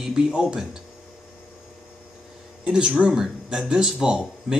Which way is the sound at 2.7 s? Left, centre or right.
Centre.